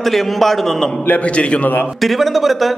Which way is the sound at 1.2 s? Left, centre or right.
Left.